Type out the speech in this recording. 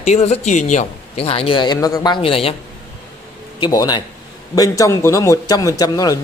Tiếng nó rất chi nhiều. Chẳng hạn như là em nói các bác như này nhé. Cái bộ này bên trong của nó 100% nó là.